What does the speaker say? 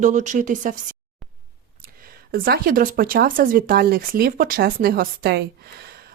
Долучитися всі. Захід розпочався з вітальних слів почесних гостей.